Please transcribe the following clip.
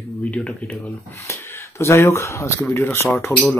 ভিডিওটা কেটে গেল। তো যাই হোক, আজকে ভিডিওটা শর্ট হলো।